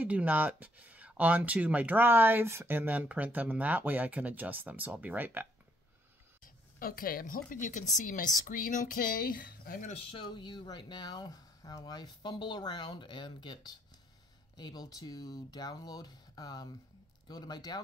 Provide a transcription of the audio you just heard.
Do not onto my drive and then print them, and that way I can adjust them. So I'll be right back. Okay, I'm hoping you can see my screen okay. I'm going to show you right now how I fumble around and get able to download, go to my